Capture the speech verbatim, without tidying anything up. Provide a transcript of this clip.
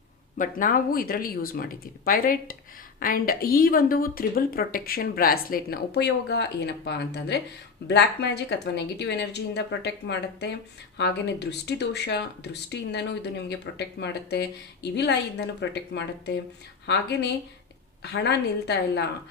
But ನಾವು ಇದರಲ್ಲಿ use ಮಾಡಿದ್ದೀವಿ ಪೈರೈಟ್. ಆ್ಯಂಡ್ ಈ ಒಂದು ತ್ರಿಬಲ್ ಪ್ರೊಟೆಕ್ಷನ್ ಬ್ರಾಸ್ಲೆಟ್ನ ಉಪಯೋಗ ಏನಪ್ಪ ಅಂತಂದರೆ, ಬ್ಲ್ಯಾಕ್ ಮ್ಯಾಜಿಕ್ ಅಥವಾ ನೆಗೆಟಿವ್ ಎನರ್ಜಿಯಿಂದ ಪ್ರೊಟೆಕ್ಟ್ ಮಾಡುತ್ತೆ. ಹಾಗೆಯೇ ದೃಷ್ಟಿದೋಷ, ದೃಷ್ಟಿಯಿಂದನೂ ಇದು ನಿಮಗೆ ಪ್ರೊಟೆಕ್ಟ್ ಮಾಡುತ್ತೆ, ಇವಿಲ್ ಐಯಿಂದನೂ ಪ್ರೊಟೆಕ್ಟ್ ಮಾಡುತ್ತೆ. ಹಾಗೆಯೇ ಹಣ ನಿಲ್ತಾ ಇಲ್ಲ.